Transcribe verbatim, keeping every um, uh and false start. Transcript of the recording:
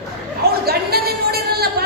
ಅವಳು ಗಂಡನೇ ನೋಡಿರಲ್ಲ.